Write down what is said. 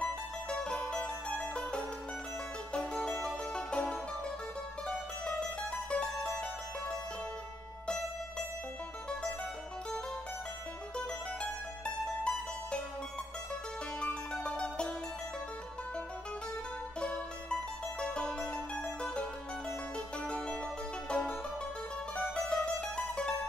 (no speech)